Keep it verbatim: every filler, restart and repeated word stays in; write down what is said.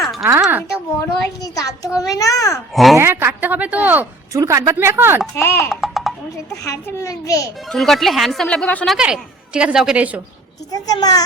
আ আমি তো বড় হয়েছি, কাটতে হবে না? হ্যাঁ, কাটতে হবে তো। চুল কাটবা তুমি এখন? হ্যাঁ, তোমার সাথে হ্যান্ডসাম লাগবে। চুল কাটলে হ্যান্ডসাম লাগবে মা সোনাকে। ঠিক আছে, যাও কেটে এসো। ঠিক আছে মা।